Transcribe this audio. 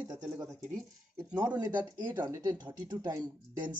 त त्यसले गर्दाखेरि it's not only that 832 time dense.